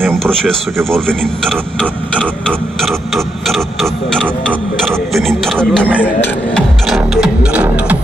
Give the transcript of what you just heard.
È un processo che evolve ininterrottamente.